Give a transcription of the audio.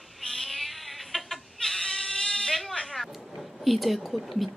Then what happened? 이제 곧.